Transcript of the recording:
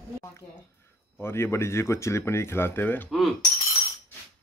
और ये बड़ी जी को चिली पनीर खिलाते हुए।